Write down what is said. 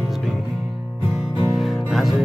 Be. As